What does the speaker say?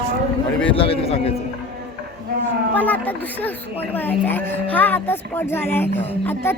आणि वेदला काहीतरी सांगायचं. पण आता दुसरा स्पॉट बघायचा आहे. हा आता स्पॉट झालाय. आता.